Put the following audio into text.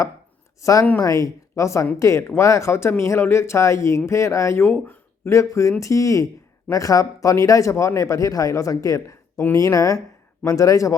สร้างใหม่เราสังเกตว่าเขาจะมีให้เราเลือกชายหญิงเพศอายุเลือกพื้นที่นะครับ ตอนนี้ได้เฉพาะในประเทศไทยเราสังเกตตรงนี้นะ มันจะได้เฉพาะ